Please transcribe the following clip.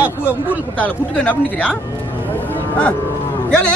உங்க ஊரில் கொடுத்தாங்க குட்டுக்க அப்படின்னு நிற்கிறியா? ஏழை.